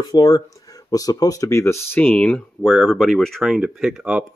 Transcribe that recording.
Floor was supposed to be the scene where everybody was trying to pick up